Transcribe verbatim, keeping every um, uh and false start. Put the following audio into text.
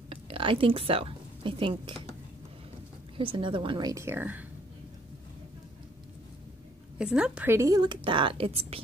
I think so. I think here's another one right here. Isn't that pretty? Look at that. It's